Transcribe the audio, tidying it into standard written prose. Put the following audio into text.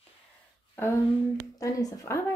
Dani ist auf Arbeit.